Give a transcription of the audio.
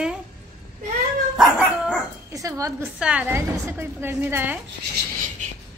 तो इसे बहुत गुस्सा आ रहा है जैसे कोई पकड़ नहीं रहा है।